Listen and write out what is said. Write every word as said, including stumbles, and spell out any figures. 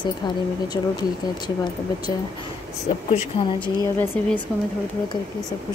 खा रही है। मैं चलो ठीक है, अच्छी बात है, बच्चा सब कुछ खाना चाहिए। और वैसे भी इसको मैं थोड़ा थोड़ा करके सब कुछ।